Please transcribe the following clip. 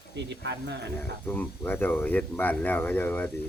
ปีที่ผ่านมานะครับ ซุมเขาเจ้าเฮ็ดบ้านแล้วเขาเจ้าว่าสิ